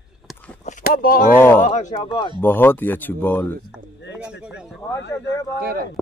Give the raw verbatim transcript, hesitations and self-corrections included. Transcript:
ओ बहुत ही अच्छी बॉल।